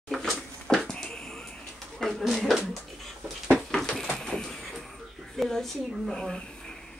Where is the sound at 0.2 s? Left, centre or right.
Centre.